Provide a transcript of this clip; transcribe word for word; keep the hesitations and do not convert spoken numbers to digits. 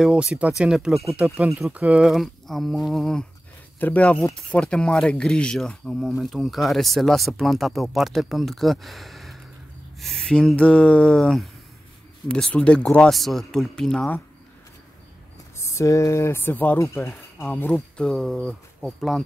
O situație neplăcută pentru că am, trebuie avut foarte mare grijă în momentul în care se lasă planta pe o parte, pentru că fiind destul de groasă tulpina, se, se va rupe. Am rupt o plantă.